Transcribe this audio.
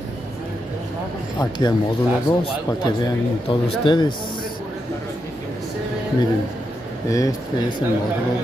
Aquí al módulo 2 para que vean todos ustedes. Miren, este es el módulo.